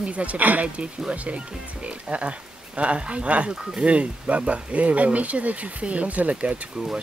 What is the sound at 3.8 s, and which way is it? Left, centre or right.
Speech, right.